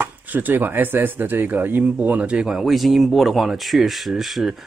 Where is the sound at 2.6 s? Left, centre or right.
Centre.